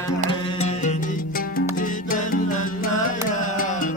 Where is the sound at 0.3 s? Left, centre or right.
Centre.